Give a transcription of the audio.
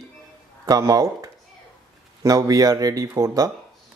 Come out. Now we are ready for the